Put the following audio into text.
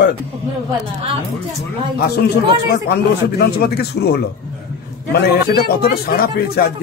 আসানসোল লোকসভার পাণ্ডবেশ্বর বিধানসভা থেকে শুরু হলো, মানে সেটা কতটা সাড়া পেয়েছে আজকে?